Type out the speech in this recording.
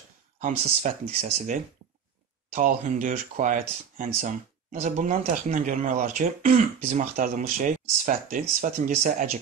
Hamısı sifət nitq səsidir. Tall, hündür, quiet, handsome. Məsələn, bundan təxminən görmək olar ki, bizim axtardığımız şey sifətdir. Sifət ingiliscə adjective.